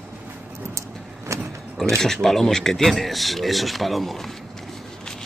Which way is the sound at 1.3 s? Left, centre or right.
Right.